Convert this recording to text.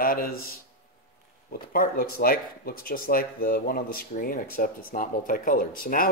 That is what the part looks like. Looks just like the one on the screen, except it's not multicolored. So now